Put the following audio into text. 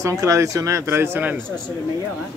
Traditionnelle. Ça, c'est le meilleur, hein.